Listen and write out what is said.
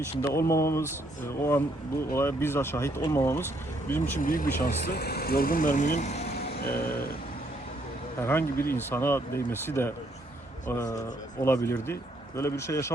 İçinde olmamamız, o an bu olaya bizzat şahit olmamamız bizim için büyük bir şanstı. Yorgun merminin herhangi bir insana değmesi de olabilirdi. Böyle bir şey yaşamadık.